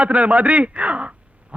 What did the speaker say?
மாதிரி.